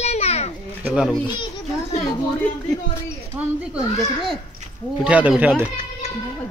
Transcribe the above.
खेलना रुक जा। बिठा दे, बिठा दे।